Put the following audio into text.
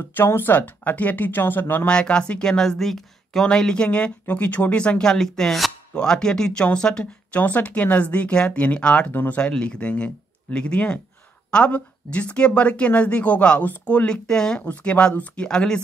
तो 64, अठी अठी 64, 9 81 के नज़दीक क्यों नहीं लिखेंगे, क्योंकि छोटी संख्या लिखते हैं, तो अठी अठी 64, 64 के नज़दीक है यानी 8 दोनों साइड लिख देंगे, लिख दिए। अब जिसके वर्ग के नज़दीक होगा उसको लिखते हैं, उसके बाद उसकी अगली।